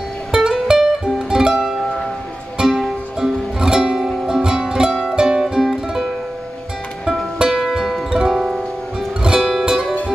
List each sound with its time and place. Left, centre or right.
0.3 s music: centre
3.6 s music: centre
5.4 s music: centre
7.3 s music: centre
9.2 s music: centre